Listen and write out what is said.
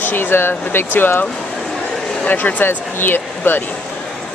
She's the big 2-0, and her shirt says, "Yeah, buddy."